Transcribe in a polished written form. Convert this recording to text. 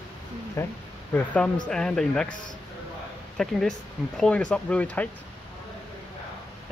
Okay, with the thumbs and the index, taking this and pulling this up really tight.